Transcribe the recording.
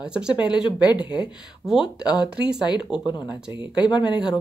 सबसे पहले जो बेड है वो 3 साइड ओपन होना चाहिए। कई बार मैंने घरों